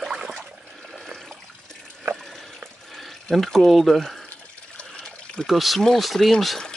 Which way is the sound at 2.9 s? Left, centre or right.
Centre.